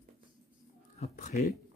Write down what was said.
Après.